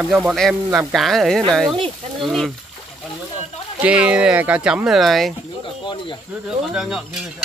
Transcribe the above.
Cho bọn em làm cá ấy này. Nướng đi, cá nướng đi. Ừ. Chê này, cá chấm này này.